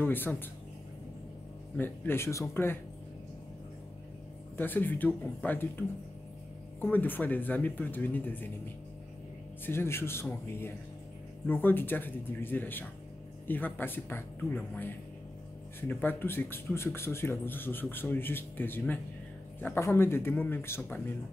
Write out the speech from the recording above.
Récente. Mais les choses sont claires. Dans cette vidéo, on parle de tout. Combien de fois des amis peuvent devenir des ennemis? Ces genres de choses sont réelles. Le rôle du diable, c'est de diviser les gens. Il va passer par tous les moyens. Ce n'est pas tous ceux qui sont sur les réseaux sociaux qui sont juste des humains. Il y a parfois même des démons même qui sont parmi nous.